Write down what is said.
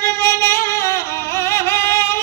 Karbala.